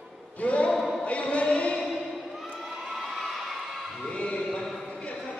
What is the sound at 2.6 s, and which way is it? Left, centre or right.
Children shouting, centre.